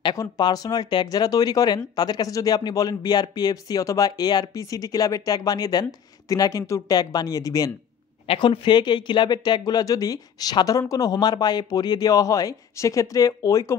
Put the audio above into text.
এখন personal tag যারা তৈরি করেন তাদের কাছে যদি আপনি বলেন বিআরপিএফসি অথবা এআরপিসিডি ক্লাবের ট্যাগ বানিয়ে দেন, তিনারা কিন্তু ট্যাগ বানিয়ে দিবেন। এখন ফেক এই ক্লাবের ট্যাগগুলো যদি সাধারণ কোনো হোমার পায়ে পরিয়ে দেওয়া হয়, সেক্ষেত্রে ওই।